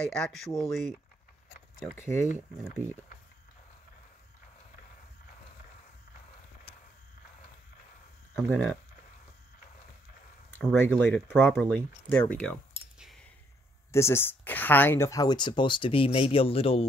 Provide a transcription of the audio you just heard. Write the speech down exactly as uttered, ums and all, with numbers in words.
I actually, okay, I'm gonna be, I'm gonna regulate it properly. There we go. This is kind of how it's supposed to be, maybe a little